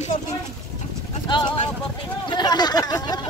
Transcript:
Oo, 14.